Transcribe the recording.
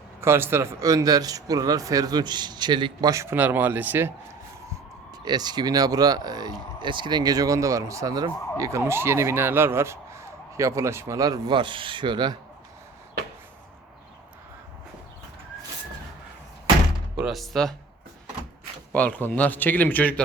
Karşı taraf Önder. Buralar Feridun Çelik Başpınar Mahallesi. Eski bina bura. Eskiden Gecekondu varmış sanırım. Yıkılmış yeni binalar var. Yapılaşmalar var. Şöyle. Burası da balkonlar. Çekilin bir çocuklar.